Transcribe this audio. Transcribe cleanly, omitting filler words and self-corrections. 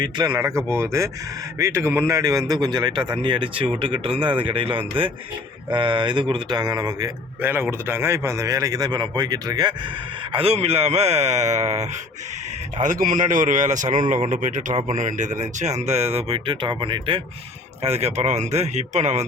வீட்டில் நடக்க போகுது. வீட்டுக்கு முன்னாடி வந்து கொஞ்சம் லைட்டாக தண்ணி அடித்து விட்டுக்கிட்டு இருந்தேன். அதுக்கிடையில் வந்து இது கொடுத்துட்டாங்க, நமக்கு வேலை கொடுத்துட்டாங்க. இப்போ அந்த வேலைக்கு தான் இப்போ நான் போய்கிட்டு இருக்கேன். அதுவும் இல்லாமல் அதுக்கு முன்னாடி ஒரு வேலை சலூனில் கொண்டு போய்ட்டு ட்ரா பண்ண வேண்டியது இருந்துச்சு. அந்த இதை போய்ட்டு ட்ரா பண்ணிவிட்டு அதுக்கப்புறம் வந்து இப்போ நான் வந்து.